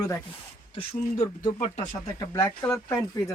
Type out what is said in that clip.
দেখেন তো সুন্দর দোপাট্টার সাথে একটা black colour pant পেয়ে।